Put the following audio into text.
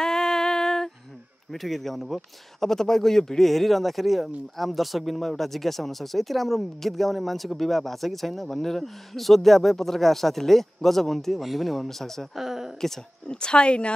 मिठो गीत गाउनुभयो। अब तपाईँको यो भिडियो हेरिरहँदाखेरि आम दर्शकबिनमा एउटा जिज्ञासा हुनसक्छ, यति राम्रो गीत गाउने मान्छेको विवाह भएको छ कि छैन भनेर सोध्या भए पत्रकार साथीले गजब हुन्थ्यो भन्ने पनि हुनसक्छ। के छ? छैन।